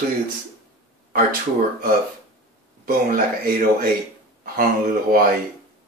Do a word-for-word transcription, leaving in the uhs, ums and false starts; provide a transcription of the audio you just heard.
Concludes our tour of Booming Like a eight oh eight, Honolulu, Hawaii.